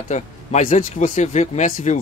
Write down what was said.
Mas antes que você comece a ver o